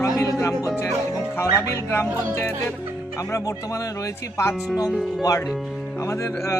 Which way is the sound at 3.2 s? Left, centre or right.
Left.